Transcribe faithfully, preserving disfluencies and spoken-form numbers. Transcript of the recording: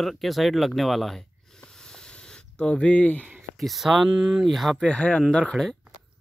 के साइड लगने वाला है। तो अभी किसान यहाँ पे है अंदर खड़े।